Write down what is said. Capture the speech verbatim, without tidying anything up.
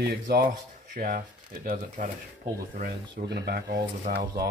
The exhaust shaft, it doesn't try to pull the threads, so we're gonna back all the valves off.